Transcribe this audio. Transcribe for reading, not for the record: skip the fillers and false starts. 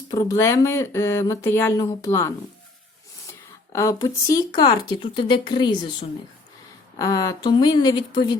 Проблеми матеріального плану. По цій карті тут іде кризис у них, то ми не відповідаємо.